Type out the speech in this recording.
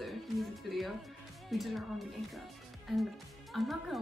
Music video, we did our own makeup, and I'm not gonna